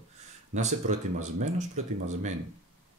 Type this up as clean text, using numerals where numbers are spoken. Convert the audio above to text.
Να είσαι προετοιμασμένος, προετοιμασμένη.